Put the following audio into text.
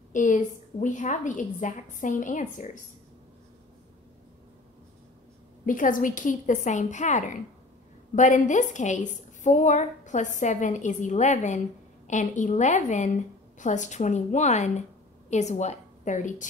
Is we have the exact same answers because we keep the same pattern. But in this case, 4 plus 7 is 11, and 11 plus 21 is what? 32.